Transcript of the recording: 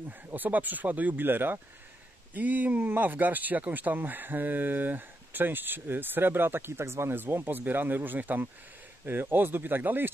Osoba przyszła do jubilera i ma w garści jakąś tam część srebra, taki tak zwany złom pozbierany, różnych tam ozdób i tak dalej.